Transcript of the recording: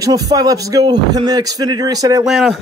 With 5 laps to go in the Xfinity race at Atlanta.